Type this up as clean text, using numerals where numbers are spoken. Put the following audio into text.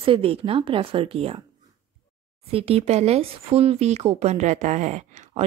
से देखना प्रेफर किया। City palace full week open रहता है और।